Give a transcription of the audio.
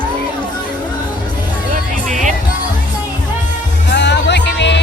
เพื่อชีวิต เออเพื่อชีวิ